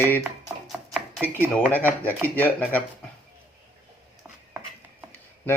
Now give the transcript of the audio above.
พริกขี้หนูนะครับ อย่าคิดเยอะนะครับ